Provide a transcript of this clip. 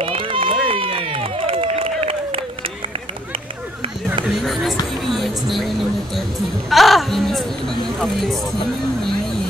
Father, Larry Yance. My name is Katie Yance and I wear number 13. I am escorted by my parents, Tim and Mariah.